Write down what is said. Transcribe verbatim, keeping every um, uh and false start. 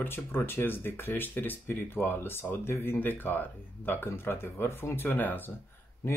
Orice proces de creștere spirituală sau de vindecare, dacă într-adevăr funcționează, nu.